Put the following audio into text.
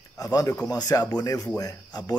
Avant de commencer, abonnez-vous. Hein.